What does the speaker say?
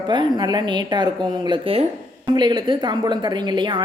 நல்லா நீட்டாக இருக்கும் உங்களுக்கு. சுமங்கலிகளுக்கு தாம்பூலம் தர்றீங்க இல்லையா?